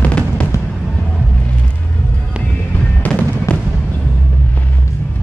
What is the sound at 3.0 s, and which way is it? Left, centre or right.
Fireworks, left.